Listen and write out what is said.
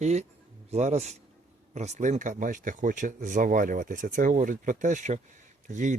І зараз рослинка, бачите, хоче завалюватися. Це говорить про те, що їй